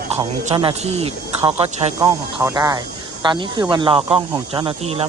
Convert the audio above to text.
ของเจ้าหน้าที่เขาก็ใช้กล้องของเขาได้ ตอนนี้คือมันรอกล้องของเจ้าหน้าที่แล้ว